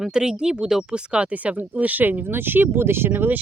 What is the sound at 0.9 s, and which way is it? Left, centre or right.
Speech, right.